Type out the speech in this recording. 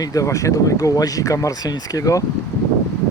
Idę właśnie do mojego łazika marsjańskiego.